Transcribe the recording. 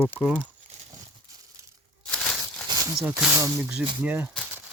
Oko. Zakrywamy grzybnię.